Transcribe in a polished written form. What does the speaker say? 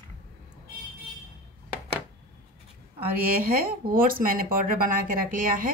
और ये है ओट्स, मैंने पाउडर बना के रख लिया है।